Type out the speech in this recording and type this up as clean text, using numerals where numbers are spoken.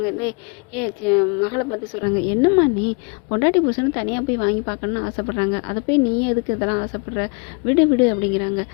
மகளை பார்த்து சொல்கிறாங்க, என்னம்மா நீ பொண்டாட்டி புருஷனு தனியாக போய் வாங்கி பார்க்கணுன்னு ஆசைப்பட்றாங்க, அதை போய் நீ எதுக்கு இதெல்லாம் ஆசைப்படுற, விடு விடு அப்படிங்கிறாங்க.